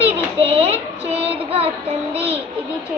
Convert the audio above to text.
తింటే చేదుగా వస్తుంది. ఇది.